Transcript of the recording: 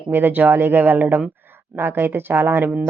మీద జాలీగా వెళ్ళడం నాకైతే చాలా ఆనందం.